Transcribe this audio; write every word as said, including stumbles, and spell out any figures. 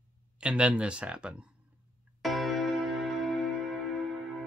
And then this happened.